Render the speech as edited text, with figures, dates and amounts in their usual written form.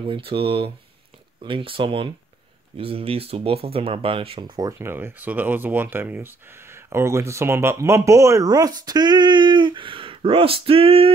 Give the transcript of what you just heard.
I'm going to link summon using these two. Both of them are banished, unfortunately. So that was the one-time use. And we're going to summon back my boy, Rusty! Rusty!